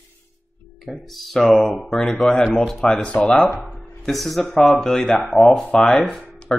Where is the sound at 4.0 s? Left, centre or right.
Centre.